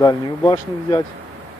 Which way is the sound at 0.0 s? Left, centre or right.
Centre.